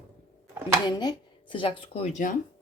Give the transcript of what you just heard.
Üzerine sıcak su koyacağım.